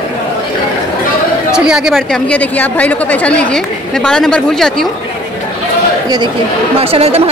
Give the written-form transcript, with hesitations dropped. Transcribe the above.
चलिए आगे बढ़ते हैं हम। ये देखिए, आप भाई लोग को पहचान लीजिए, मैं 12 नंबर भूल जाती हूँ। ये देखिए माशाल्लाह एकदम।